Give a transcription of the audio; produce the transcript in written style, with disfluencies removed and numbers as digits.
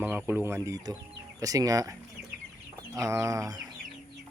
Mga kulungan dito. Kasi nga.